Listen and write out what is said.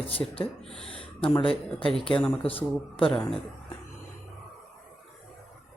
വെച്ചിട്ട് നമ്മൾ കഴിക്കാൻ നമുക്ക് സൂപ്പറാണിത്.